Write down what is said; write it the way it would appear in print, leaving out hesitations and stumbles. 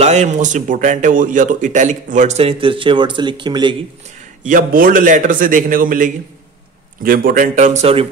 Line most important है वो या तो इटैलिक वर्ड से, तिरछे वर्ड से लिखी मिलेगी या बोल्ड लेटर से देखने को मिलेगी। जो इंपॉर्टेंट टर्म्स है और।